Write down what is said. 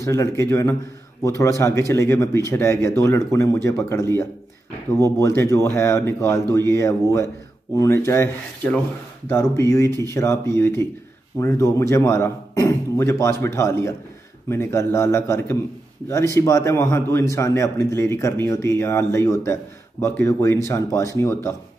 दूसरे लड़के जो है ना वो थोड़ा सा आगे चले गए, मैं पीछे रह गया। दो लड़कों ने मुझे पकड़ लिया, तो वो बोलते हैं जो है निकाल दो, ये है वो है। उन्होंने चाहे चलो दारू पी हुई थी, शराब पी हुई थी, उन्होंने दो मुझे मारा, मुझे पास बैठा लिया। मैंने कहा अल्लाह अल्लाह करके, ज़ाहिर सी बात है वहाँ तो इंसान ने अपनी दलेरी करनी होती है, यहाँ अल्लाह ही होता है, बाकी तो कोई इंसान पास नहीं होता।